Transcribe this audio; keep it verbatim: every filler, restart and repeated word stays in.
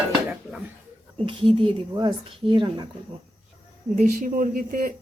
রাখলাম। ঘি দিয়ে দিব, আজ ঘি রান্না করব। দেশি মুরগিতে।